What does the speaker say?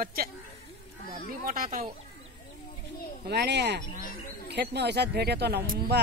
बच्चे अभी मोटा था वो। मैंने खेत में ऐसा भेटे तो लंबा।